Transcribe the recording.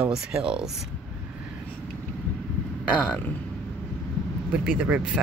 Those hills would be the Ribfest.